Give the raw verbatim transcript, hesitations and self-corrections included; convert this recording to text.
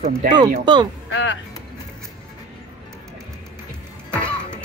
Boom, From Daniel. boom. Ah.